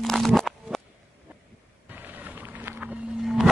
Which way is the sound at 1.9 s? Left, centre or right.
Right.